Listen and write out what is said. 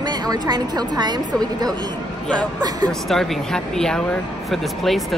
And we're trying to kill time so we could go eat. Yeah, we're starving. Happy hour for this place.